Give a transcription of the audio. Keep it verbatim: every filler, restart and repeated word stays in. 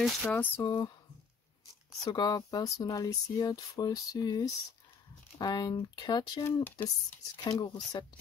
Ist da so sogar personalisiert, voll süß. Ein Kärtchen, das Känguru-Set.